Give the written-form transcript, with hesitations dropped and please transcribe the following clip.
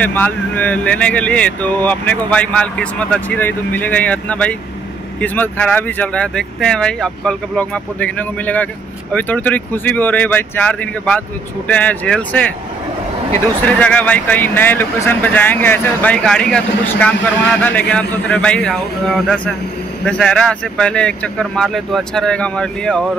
माल लेने के लिए। तो अपने को भाई माल किस्मत अच्छी रही तो मिलेगा ही, इतना भाई किस्मत खराब ही चल रहा है। देखते हैं भाई, अब कल के ब्लॉग में आपको देखने को मिलेगा। अभी थोड़ी थोड़ी खुशी भी हो रही है भाई, 4 दिन के बाद छूटे हैं जेल से कि दूसरे जगह भाई कहीं नए लोकेशन पे जाएंगे। ऐसे भाई गाड़ी का तो कुछ काम करवाना था, लेकिन हम सोच रहे भाई दशहरा से पहले एक चक्कर मार ले तो अच्छा रहेगा हमारे लिए। और।